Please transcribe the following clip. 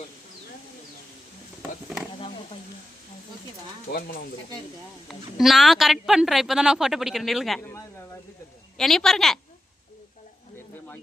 நான் கரெக்ட் பண்றேன். இப்பதான் நான் போட்டோ பிடிக்கிறேன். நில்லுங்க, என்னைய பாருங்க.